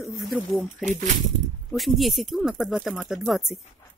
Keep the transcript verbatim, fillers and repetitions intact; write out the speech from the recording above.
В другом ряду. В общем, десять лунок по два томата, двадцать.